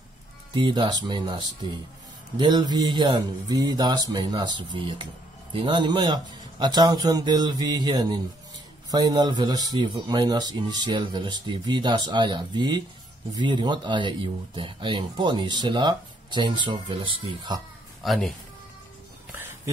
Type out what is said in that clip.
T dash minus T. Del V hian V dash minus V a tluk tihna a ni mai a. A chang chuan del V hianin final velocity minus initial velocity, V dash aiah V, V ringawt aiah U te a eng pawh ni sela change of velocity kha a ni.